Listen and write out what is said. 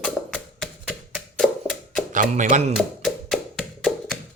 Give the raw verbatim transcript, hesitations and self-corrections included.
ตำให้มัน